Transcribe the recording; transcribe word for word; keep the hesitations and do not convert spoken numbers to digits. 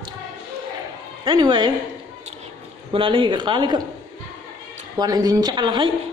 Anyway, walaalahayga qaaliga, waan idin jeclahay.